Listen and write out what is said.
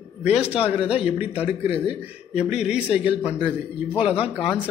Waste ஆகிறத எப்படி தடுக்கிறது, எப்படி ரீசைக்கிள் பண்ணுறது, இவ்வளோ தான் கான்செப்ட்.